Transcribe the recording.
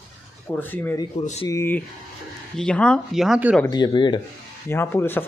कुर्सी, मेरी कुर्सी यहाँ क्यों रख दी है पेड़? यहाँ पूरे।